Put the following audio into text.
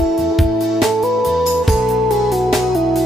(no speech)